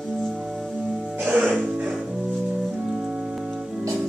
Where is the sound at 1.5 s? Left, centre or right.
Right.